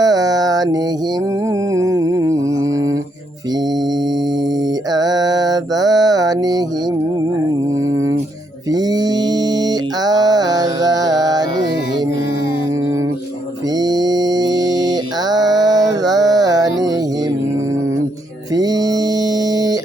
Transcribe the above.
আযানিহিম, ফি আযানিহিম, ফি আযানিহিম, ফি আযানিহিম, ফি।